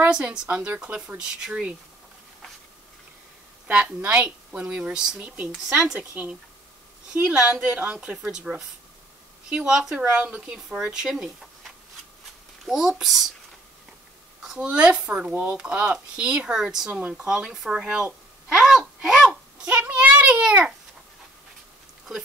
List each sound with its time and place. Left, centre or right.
0.1 s speech: centre
3.7 s speech: centre
10.5 s speech: centre
12.6 s speech: centre
14.4 s speech: centre